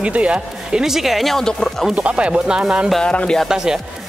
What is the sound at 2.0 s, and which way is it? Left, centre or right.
Speech, right.